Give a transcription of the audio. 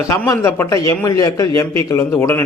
சம்பந்தப்பட்ட எம்எல்ஏக்கள், எம்பிக்கள் வந்து உடனடியாக.